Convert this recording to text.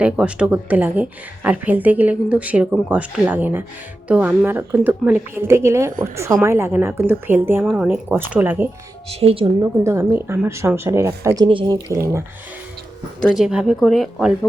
কষ্ট করতে লাগে, আর ফেলতে গেলে কিন্তু সেরকম কষ্ট লাগে না। তো আমার কিন্তু মানে ফেলতে গেলে সময় লাগে না, কিন্তু ফেলতে আমার অনেক কষ্ট লাগে। সেই জন্য কিন্তু আমি আমার সংসারের একটা জিনিস আমি ফেলি না। তো যেভাবে করে অল্প।